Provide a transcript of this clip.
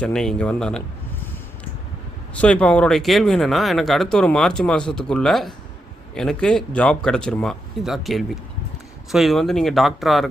சென்னை இங்கே வந்தாங்க. ஸோ இப்போ அவருடைய கேள்வி என்னென்னா, எனக்கு அடுத்த ஒரு மார்ச் மாதத்துக்குள்ளே எனக்கு ஜாப் கிடச்சிருமா? இதுதான் கேள்வி. ஸோ இது வந்து நீங்கள் டாக்டராக.